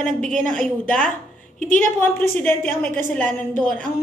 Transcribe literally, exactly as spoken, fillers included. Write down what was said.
Nagbigay ng ayuda? Hindi na po ang presidente ang may kasalanan doon. Ang